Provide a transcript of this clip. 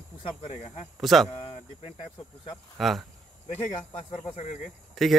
Pushup करेगा, हाँ। Push up? Different types of push up. हाँ। देखेगा, पांच बार पांच बार करके। ठीक है।